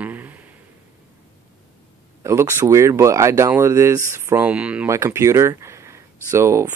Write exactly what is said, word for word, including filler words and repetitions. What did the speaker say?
It looks weird, but I downloaded this from my computer. So.